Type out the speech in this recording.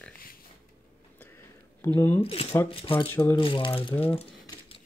Bunun ufak parçaları vardı.